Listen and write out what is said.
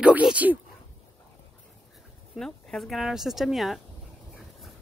Go get you. Nope, hasn't got out of our system yet.